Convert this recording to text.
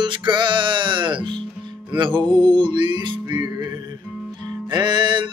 Christ and the Holy Spirit and